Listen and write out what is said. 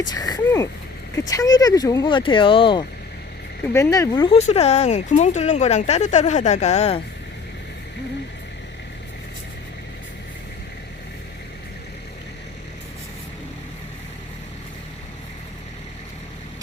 참 그 창의력이 좋은 것 같아요. 그 맨날 물 호수랑 구멍 뚫는 거랑 따로따로 하다가.